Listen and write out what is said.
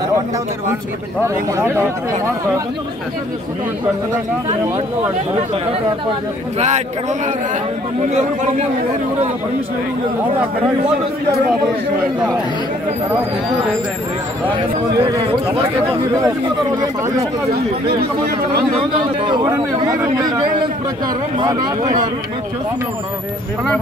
ప్రకారం మా డాక్టర్ గారు మేము చేస్తూనే ఉన్నాం.